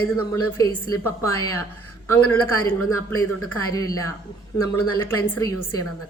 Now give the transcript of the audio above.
അതായത് നമ്മൾ ഫേസിൽ പപ്പായ അങ്ങനെയുള്ള കാര്യങ്ങളൊന്നും അപ്ലൈ ചെയ്തുകൊണ്ട് കാര്യമില്ല, നമ്മൾ നല്ല ക്ലെൻസർ യൂസ് ചെയ്യണമെന്നൊക്കെ.